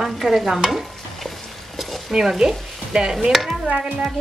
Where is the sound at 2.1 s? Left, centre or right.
Centre.